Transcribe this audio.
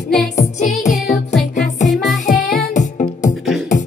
Next to you, play pass in my hand.